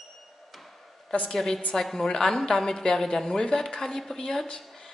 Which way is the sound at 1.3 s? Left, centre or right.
Centre.